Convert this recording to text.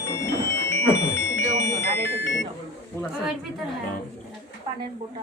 ওর ভিতর, হ্যাঁ, পানের বোটা।